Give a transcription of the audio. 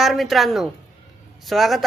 नमस्कार मित्रांनो, स्वागत.